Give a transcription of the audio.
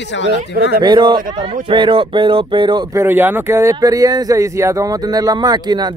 Pero ya nos queda de experiencia y si ya vamos a tener la máquina.